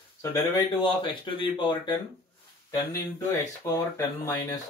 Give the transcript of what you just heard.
So derivative of x to the power 10, 10 into x power 10 minus.